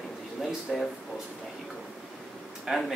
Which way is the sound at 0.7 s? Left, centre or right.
Centre.